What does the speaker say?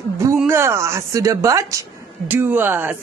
Bunga sudah batch 2.